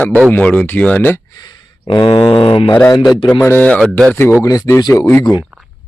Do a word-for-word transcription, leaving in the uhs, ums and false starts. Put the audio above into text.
બહુ મોડું થયું આને. મારા અંદાજ પ્રમાણે અઢારથી ઓગણીસ દિવસે ઉગ્યું.